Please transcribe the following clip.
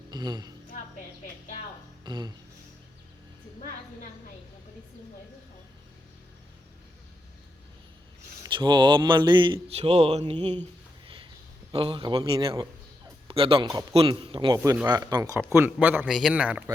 อืม 9889 อืม ถึงมาอาทินางให้เราไปได้ซื้อหวยคือเขา ช่อมะลิช่อนี้ โอ้ก็บ่มีแนว ก็ต้องขอบคุณ ต้องบอกเพื่อนว่าต้องขอบคุณบ่ต้องให้เห็นหน้าดอก.